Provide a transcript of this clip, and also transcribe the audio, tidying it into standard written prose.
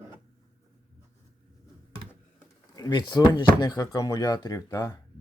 Від сонячних акумуляторів та